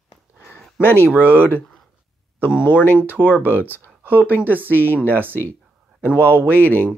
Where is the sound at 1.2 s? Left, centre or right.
Left.